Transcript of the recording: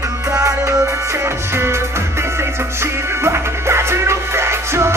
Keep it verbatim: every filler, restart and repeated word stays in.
A lot of attention. They say some shit like that's an affection.